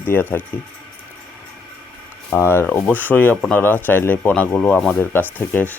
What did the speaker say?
দিয়ে থাকি। আর অবশ্যই আপনারা চাইলে পোনাগুলো আমাদের কাছ থেকে।